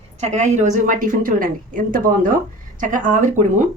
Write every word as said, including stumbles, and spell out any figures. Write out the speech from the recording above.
చక్కగా ఈరోజు మా టిఫిన్ చూడండి ఎంత బాగుందో. చక్కగా ఆవిరి కుడుము.